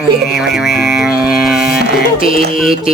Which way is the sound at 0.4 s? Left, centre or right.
Centre.